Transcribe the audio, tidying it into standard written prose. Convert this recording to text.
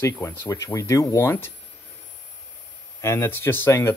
Sequence, which we do want. And it's just saying that